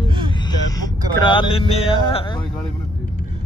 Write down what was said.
کیب بک کرا لینے آ۔